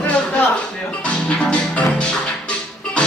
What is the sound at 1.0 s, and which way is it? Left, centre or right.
Music, centre.